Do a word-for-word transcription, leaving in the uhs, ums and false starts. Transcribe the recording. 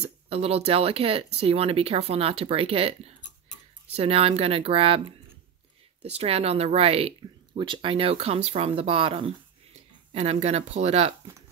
A little delicate, so you want to be careful not to break it. So now I'm gonna grab the strand on the right, which I know comes from the bottom, and I'm gonna pull it up.